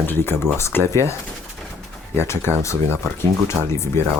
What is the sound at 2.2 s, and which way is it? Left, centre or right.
Speech, left.